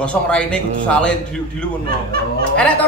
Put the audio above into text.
Gosong raine kudu salin dilu-dilu ngono. Enek to.